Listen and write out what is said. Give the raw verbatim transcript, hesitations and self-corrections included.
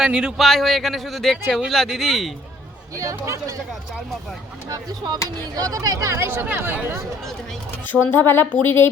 নিরুপায় হয়ে এখানে শুধু দেখছে, বুঝলা দিদি? সন্ধ্যাবেলা পুরীর এই।